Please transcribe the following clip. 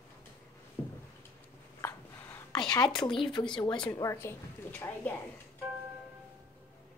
I had to leave because it wasn't working. Let me try again.